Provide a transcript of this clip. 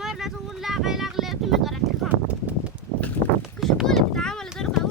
मरणाचं ऊन लागायला लागले, तुम्ही करा की काम. कशी बोलत आम्हाला जर काय.